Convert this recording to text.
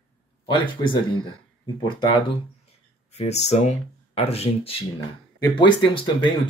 Olha que coisa linda. Importado, versão argentina. Depois temos também o